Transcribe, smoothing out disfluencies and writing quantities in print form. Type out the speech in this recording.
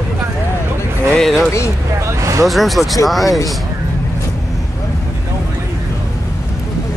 Hey, those rims looks nice.